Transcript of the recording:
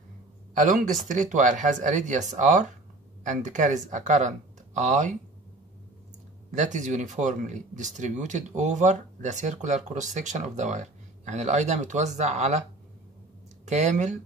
A long straight wire has a radius R and carries a current I that is uniformly distributed over the circular cross section of the wire. يعني ال I ده متوزع على كامل.